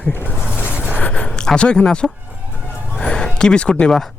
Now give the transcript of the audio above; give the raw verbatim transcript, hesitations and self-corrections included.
আসো, এখানে আসো। কি বিস্কুট নেবা?